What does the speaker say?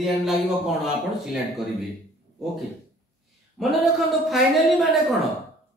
And ଲାଗିବ, କ'ଣ ଆପଣ ସିଲେକ୍ଟ କରିବେ। ଓକେ, ମନେ ରଖନ୍ତୁ, ଫାଇନାଲି ମାନେ କ'ଣ?